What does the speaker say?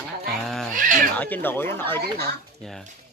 À. Mình ở trên đồi nó ở dưới nữa. Dạ.